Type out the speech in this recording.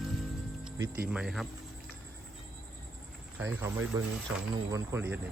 มิติใหม่ครับ ใครเขาไม่เบิ่งช่องหนุ่มวนคนละเอียดนี่